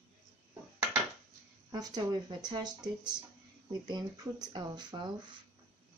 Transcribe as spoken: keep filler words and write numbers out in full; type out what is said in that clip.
After we've attached it, we then put our valve.